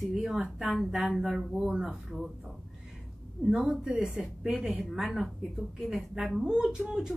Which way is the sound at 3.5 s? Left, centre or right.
Centre.